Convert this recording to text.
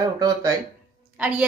ওটাও তাই। আর।